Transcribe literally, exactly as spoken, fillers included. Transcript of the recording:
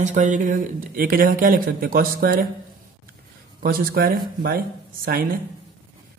Square ए की जगह क्या लिख सकते हैं? कॉस स्क्वायर है, cos square A by sine A.